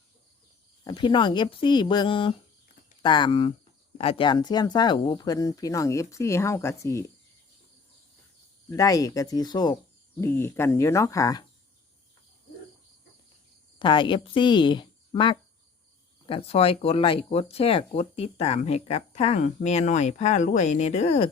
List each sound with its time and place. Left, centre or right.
0.9 s speech: centre
8.7 s speech: centre
13.7 s speech: centre